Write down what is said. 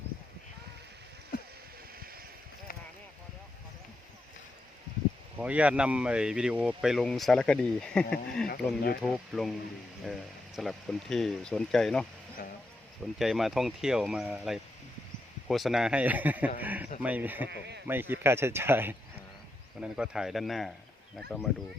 ขออนุญาตนำไอ้วิดีโอไปลงสารคดี ลง YouTube ลงสำหรับคนที่สนใจเนาะ ครับ สนใจมาท่องเที่ยวมาอะไรโฆษณาให้ ไม่คิดค่าใช้จ่าย เพราะนั้นก็ถ่ายด้านหน้าแล้วก็มาดู